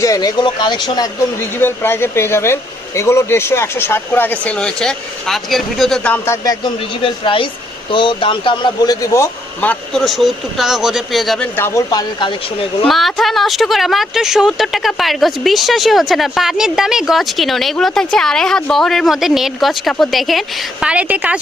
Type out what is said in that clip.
এগুলো কালেকশন একদম রিজনেবল প্রাইসে পেয়ে যাবেন। এগুলো 150 160 করে আগে সেল হয়েছে। আজকের ভিডিওতে দাম থাকবে একদম রিজনেবল প্রাইস। তো দামটা আমরা বলে দিব, মাত্র 70 টাকা গজে পেয়ে যাবেন ডাবল পাড়ের কালেকশন এগুলো। মাথা নষ্ট করা, মাত্র 70 টাকা পার গজ, বিশ্বাসই হচ্ছে না। পানির দামে গজ কিনুন। এগুলো থাকছে 2.5 হাত বহরের মধ্যে নেট গজ কাপড়, দেখেন পাড়েতে কাজ।